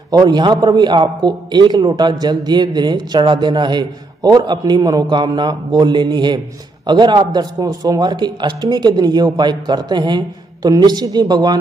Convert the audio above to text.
और यहाँ पर भी आपको एक लोटा जल धीरे धीरे चढ़ा देना है और अपनी मनोकामना बोल लेनी है। अगर आप दर्शकों सोमवार की अष्टमी के दिन ये उपाय करते हैं तो निश्चित ही भगवान।